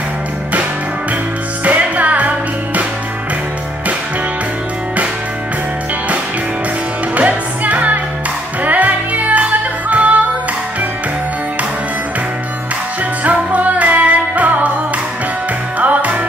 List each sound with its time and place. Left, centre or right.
1.6 s music: right
7.2 s music: right
13.2 s music: right
15.8 s music: right